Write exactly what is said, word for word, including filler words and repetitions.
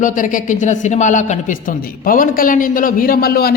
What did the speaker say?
లో తెరకెక్కించిన సినిమాలా కనిపిస్తుంది. పవన్ కళ్యాణ్ ఇందులో వీరమల్లు అనే.